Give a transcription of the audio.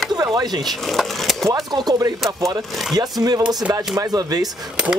Veloz, gente. Quase colocou o Brave pra fora e assumiu a velocidade mais uma vez.